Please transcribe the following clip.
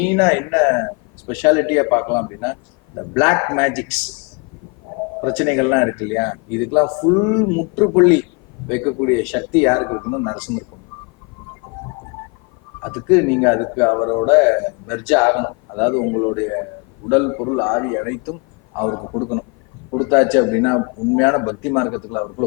மெயினாக என்ன ஸ்பெஷாலிட்டியாக பார்க்கலாம் அப்படின்னா, இந்த பிளாக் மேஜிக்ஸ் பிரச்சனைகள்லாம் இருக்கு இல்லையா, இதுக்கெல்லாம் ஃபுல் முற்றுப்புள்ளி வைக்கக்கூடிய சக்தி யாருக்கு இருக்குன்னு நரசிம்மர். அதுக்கு நீங்க அதுக்கு அவரோட மெர்ஜ் ஆகணும். அதாவது உங்களுடைய உடல் பொருள் ஆவி அனைத்தும் அவருக்கு கொடுக்கணும். கொடுத்தாச்சு அப்படின்னா உண்மையான பக்தி மார்க்கத்துக்குள்ள அவருக்குள்ள.